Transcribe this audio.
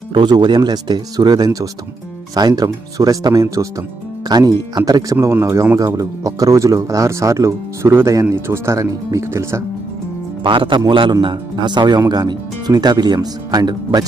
రోజు ఉదయం లేస్తే సూర్యోదయం చూస్తాం, సాయంత్రం సూర్యాస్తమయం చూస్తాం. కానీ అంతరిక్షంలో ఉన్న వ్యోమగాములు ఒక్క రోజులో 16 సార్లు సూర్యోదయాన్ని చూస్తారని మీకు తెలుసా? భారత మూలాలున్న NASA వ్యోమగామి Sunitha Williams and Butch.